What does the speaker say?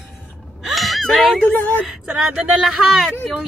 Sarado lahat. Sarado na lahat. Yung